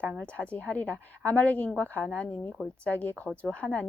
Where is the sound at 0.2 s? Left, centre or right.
Centre.